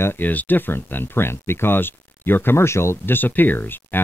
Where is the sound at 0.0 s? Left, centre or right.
Left.